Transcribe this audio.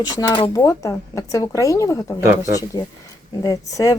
Ручна робота. Так це в Україні виготовлялось Так. чи де? Де? Це.